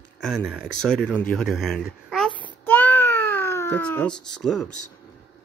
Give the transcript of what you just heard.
Anna, excited on the other hand. What's that? That's Elsa's gloves.